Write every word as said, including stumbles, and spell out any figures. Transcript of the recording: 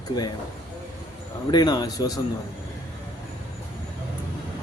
വേണം. അവിടെയാണ് ആശ്വാസം എന്ന് പറയുന്നത്.